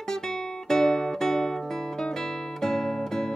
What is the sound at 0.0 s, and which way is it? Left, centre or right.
Music, centre.